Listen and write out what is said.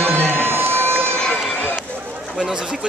Bueno, Sophie.